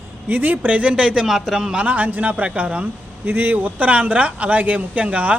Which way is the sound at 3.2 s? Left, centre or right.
Right.